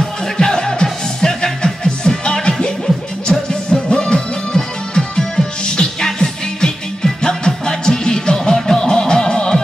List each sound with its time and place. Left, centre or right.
0.0 s music: centre
3.7 s music: left